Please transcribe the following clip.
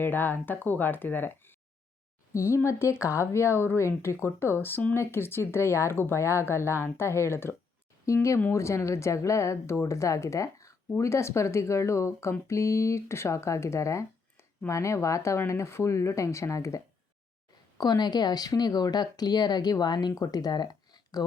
ಬೇಡ ಅಂತ ಕೂಗಾಡ್ತಿದ್ದಾರೆ. ಈ ಮಧ್ಯೆ ಕಾವ್ಯ ಅವರು ಎಂಟ್ರಿ ಕೊಟ್ಟು ಸುಮ್ಮನೆ ಕಿರ್ಚಿದ್ರೆ ಯಾರಿಗೂ ಭಯ ಆಗಲ್ಲ ಅಂತ ಹೇಳಿದ್ರು. ಹಿಂಗೆ ಮೂರು ಜನರ ಜಗಳ ದೊಡ್ಡದಾಗಿದೆ. ಉಳಿದ ಸ್ಪರ್ಧಿಗಳು ಕಂಪ್ಲೀಟ್ ಶಾಕ್ ಆಗಿದ್ದಾರೆ. ಮನೆ ವಾತಾವರಣನೇ ಫುಲ್ಲು ಟೆನ್ಷನ್ ಆಗಿದೆ. ಕೊನೆಗೆ ಅಶ್ವಿನಿ ಗೌಡ ಕ್ಲಿಯರಾಗಿ ವಾರ್ನಿಂಗ್ ಕೊಟ್ಟಿದ್ದಾರೆ.